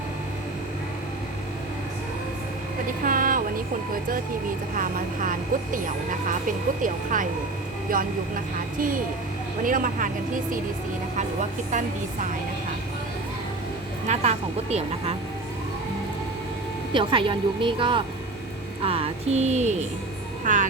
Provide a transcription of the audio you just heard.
สวัสดีค่ะ วันนี้คนเพอเจอร์ทีวีจะพามาทานก๋วยเตี๋ยวนะคะ เป็นก๋วยเตี๋ยวไข่ ย้อนยุคนะคะ ที่วันนี้เรามาทานกันที่ CDC นะคะ หรือว่าคิตตันดีไซน์นะคะ หน้าตาของก๋วยเตี๋ยวนะคะ ก๋วยเตี๋ยวไข่ย้อนยุคนี่ก็ ที่ ทาน